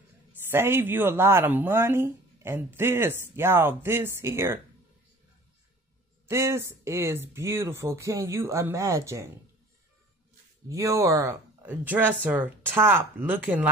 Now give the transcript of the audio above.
Save you a lot of money. And this, y'all, this here, this is beautiful. Can you imagine your dresser top looking